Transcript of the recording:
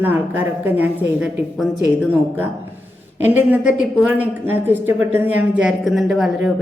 ആൾക്കാരൊക്കെ ഞാൻ ചെയ്ത ടിപ്പൊന്ന് ചെയ്ത് നോക്കുക. എന്റെ ഇന്നത്തെ ടിപ്പുകൾ നിങ്ങൾക്ക് ഇഷ്ടപ്പെട്ടെന്ന് ഞാൻ വിചാരിക്കുന്നുണ്ട്. വളരെ.